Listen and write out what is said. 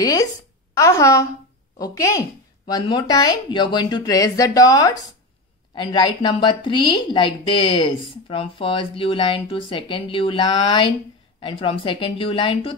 Is aha. Okay. One more time, you are going to trace the dots and write number 3 like this. From first blue line to second blue line and from second blue line to